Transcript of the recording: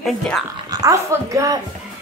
And I forgot.